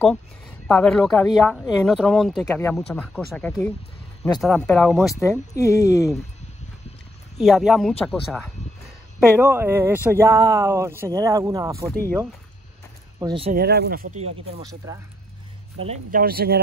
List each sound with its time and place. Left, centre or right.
0.0 s speech: centre
5.2 s speech: centre
7.3 s speech: centre
11.8 s speech: centre
13.2 s speech: centre
13.5 s speech: right; by 15.0 s centre
15.8 s speech: right